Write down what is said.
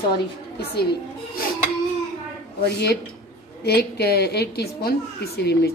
Sorry पिसी हुई, और ये एक टीस्पून पिसी हुई मिर्च।